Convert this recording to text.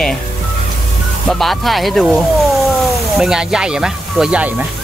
บ๊าบ๊าถ่ายให้ดู เป็นไงใหญ่ไหมตัวใหญ่ไหม?